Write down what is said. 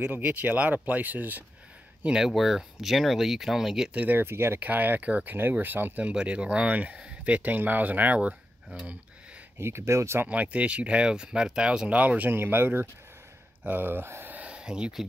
It'll get you a lot of places, you know, where generally you can only get through there if you got a kayak or a canoe or something, but it'll run 15 miles an hour. You could build something like this, you'd have about $1,000 in your motor, and you could